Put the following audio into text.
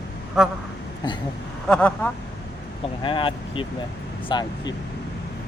ต้องหาอัดคลิปเลยสร้างคลิป